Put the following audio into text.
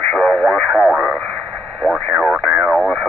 Southwest Florida. 1QRDN on the